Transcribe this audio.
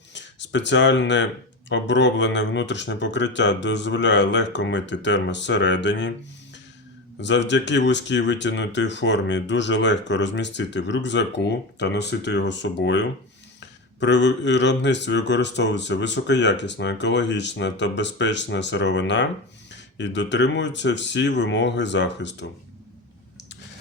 Спеціальне оброблене внутрішнє покриття дозволяє легко мити термос всередині. Завдяки вузькій витягнутій формі дуже легко розмістити в рюкзаку та носити його з собою. При виробництві використовується високоякісна, екологічна та безпечна сировина і дотримуються всі вимоги захисту.